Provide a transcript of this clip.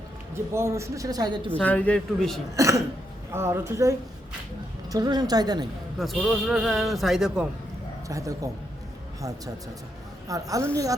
যে বড় রসুনটা সেটা চাহিদা একটু বেশি। চাহিদা একটু বেশি। আর হচ্ছে যে ছোট রসুন চাহিদা নেই? না, ছোটো রসুনের চাহিদা কম। চাহিদা কম। আচ্ছা আচ্ছা আচ্ছা। আর আলু নিয়ে।